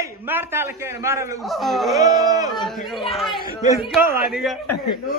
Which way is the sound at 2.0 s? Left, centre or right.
Centre.